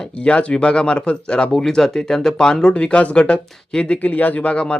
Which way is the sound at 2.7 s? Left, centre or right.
Left.